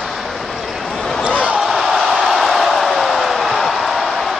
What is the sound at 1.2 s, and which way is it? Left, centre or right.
Basketball bounce, right.